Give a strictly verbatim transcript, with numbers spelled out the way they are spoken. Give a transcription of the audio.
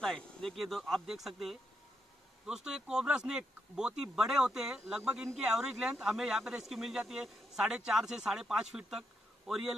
है। देखिए तो आप देख सकते हैं दोस्तों, ये कोबरा स्नेक बहुत ही बड़े होते हैं। लगभग इनकी एवरेज लेंथ हमें यहाँ पे रेस्क्यू मिल जाती है साढ़े चार से साढ़े पाँच फीट तक। और ये।